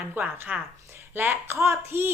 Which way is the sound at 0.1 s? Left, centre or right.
Right.